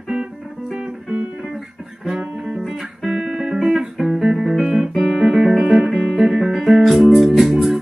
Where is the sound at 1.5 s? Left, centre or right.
Centre.